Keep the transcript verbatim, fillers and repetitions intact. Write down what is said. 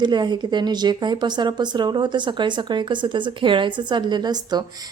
दिले आहे की त्याने जे काही पसारा पसरवलं होतं, सकाळी सकाळी कसं त्याचं खेळायचं चाललेलं असतं.